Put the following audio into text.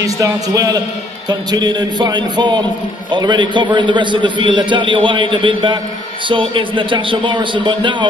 She starts well, continuing in fine form, already covering the rest of the field. Natalliah Whyte a bit back, so is Natasha Morrison, but now